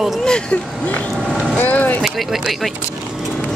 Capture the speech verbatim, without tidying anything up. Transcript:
Wait, wait, wait, wait, wait, wait.